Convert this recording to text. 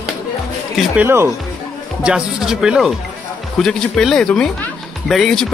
কিছু পেলো জাসুস? কিছু পেলো? খুঁজে কিছু পেলে তুমি? ব্যাগে কিছু?